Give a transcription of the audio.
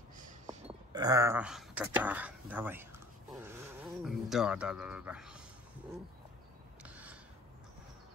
Та-та, давай. Да.